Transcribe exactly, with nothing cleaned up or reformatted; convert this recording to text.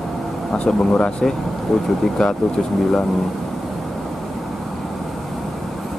Masuk Bungurasih tujuh tiga tujuh sembilan.